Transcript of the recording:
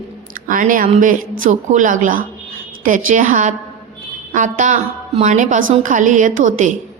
आणि आंबे चोखू लागला. त्याचे हात आता मानेपासून खाली येत होते.